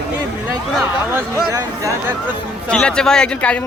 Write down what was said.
চিল্লাচ্ছে ভাই একজন।